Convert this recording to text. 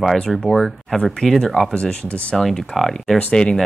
Advisory Board have repeated their opposition to selling Ducati. They're stating that